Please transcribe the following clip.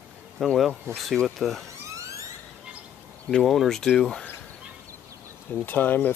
Oh well, we'll see what the new owners do in time.